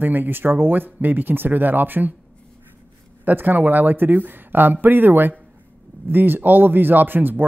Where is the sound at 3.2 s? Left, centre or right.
Right.